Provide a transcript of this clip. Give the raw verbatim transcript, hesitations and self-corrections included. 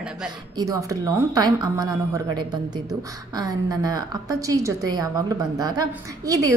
ಇದು after long time ಅಮ್ಮ ನಾನು ಹೊರಗಡೆ ಬಂದಿದ್ದು. ನನ್ನ ಅಪ್ಪಾಜಿ ಜೊತೆ ಯಾವಾಗಲೂ ಬಂದಾಗ ಈ ದೇವ.